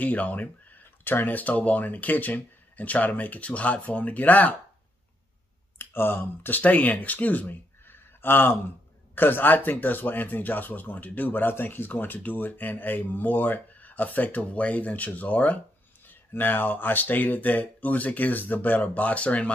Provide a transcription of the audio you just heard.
Heat on him, turn that stove on in the kitchen and try to make it too hot for him to get out. To stay in, excuse me. Because I think that's what Anthony Joshua is going to do, but I think he's going to do it in a more effective way than Chisora. Now, I stated that Usyk is the better boxer in my